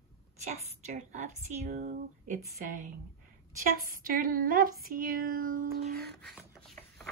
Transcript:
Chester loves you, it sang. Chester loves you.